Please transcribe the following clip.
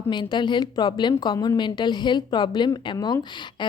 Mental health problem, common mental health problem among.